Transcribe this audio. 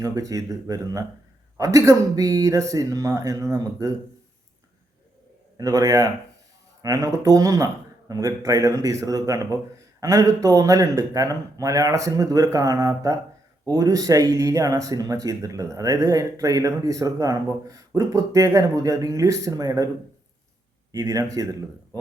ഒക്കെ ചെയ്ത് വരുന്ന അതിഗംഭീര സിനിമ എന്ന് നമുക്ക് എന്താ പറയുക, അങ്ങനെ നമുക്ക് തോന്നുന്ന, നമുക്ക് ട്രെയിലറും ടീസറും ഇതൊക്കെ കാണുമ്പോൾ അങ്ങനെ ഒരു തോന്നലുണ്ട്. കാരണം മലയാള സിനിമ ഇതുവരെ കാണാത്ത ഒരു ശൈലിയിലാണ് ആ സിനിമ ചെയ്തിട്ടുള്ളത്. അതായത് അതിന്റെ ട്രെയിലറും ടീസറൊക്കെ കാണുമ്പോൾ ഒരു പ്രത്യേക അനുഭൂതി, അത് ഇംഗ്ലീഷ് സിനിമയുടെ ഒരു രീതിയിലാണ് ചെയ്തിട്ടുള്ളത്. അപ്പോൾ